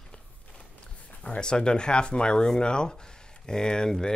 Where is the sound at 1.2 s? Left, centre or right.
Left.